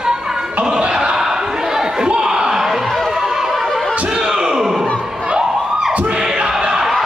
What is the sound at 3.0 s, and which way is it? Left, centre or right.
Run, centre.